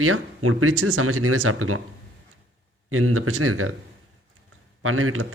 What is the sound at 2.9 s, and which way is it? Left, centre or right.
Speech, right.